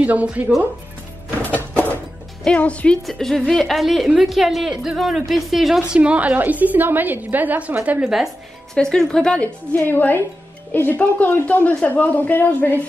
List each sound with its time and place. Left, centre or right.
0.0 s a woman's voice: centre
1.4 s a sound: centre
2.4 s a woman's voice: centre
3.1 s a woman's voice: centre
5.9 s a woman's voice: centre
8.0 s a woman's voice: centre
8.7 s a woman's voice: centre
9.8 s speech: left